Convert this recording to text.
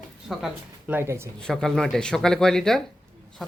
সকাল 9টায় ছিল। সকাল 9টায়। সকালে কয় লিটার?